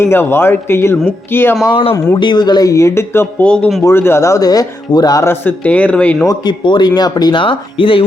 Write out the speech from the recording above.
நீங்க வாழ்க்கையில் முக்கியமான முடிவுகளை எடுக்க போகும் பொழுது, அதாவது ஒரு அரசு தேர்வை நோக்கி போறீங்க அப்படின்னா இதை